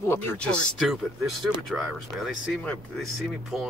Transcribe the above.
People up here are just stupid. They're stupid drivers, man. They see me pulling.